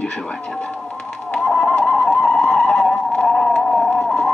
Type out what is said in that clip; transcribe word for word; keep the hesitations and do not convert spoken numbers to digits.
Переживать это.